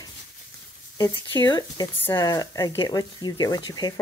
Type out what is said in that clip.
It's cute. It's a get what you get what you pay for.